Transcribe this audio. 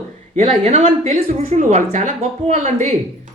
ఇలా వినమని తెలుసు ఋషులు, వాళ్ళు చాలా గొప్ప వాళ్ళండి.